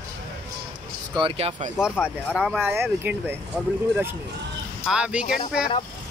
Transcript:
इसका और क्या फ़ायदा? और फ़ायदा है। और हम आए हैं वीकेंड पे और बिल्कुल भी रश नहीं है। हाँ, वीकेंड पे।